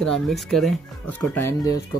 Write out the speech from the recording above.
तरह मिक्स करें, उसको टाइम दें उसको।